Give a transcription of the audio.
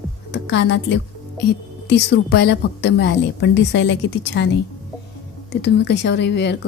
तर कानातले हे 30 रुपयाला फक्त मिळाले, पण दिसायला किती छान आहे. ते तुम्ही कशावरही वेअर.